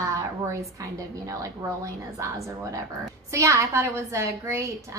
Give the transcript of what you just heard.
Rory's kind of, you know, like rolling his eyes or whatever. So yeah, I thought it was a great